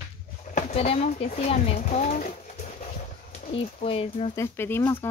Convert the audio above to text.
Esperemos que siga mejor. Y pues nos despedimos con